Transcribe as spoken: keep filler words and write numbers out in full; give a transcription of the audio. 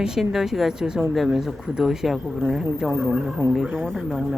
신도시가 조성되면서 구도시와 구분을 행정동서 봉래동으로 명명.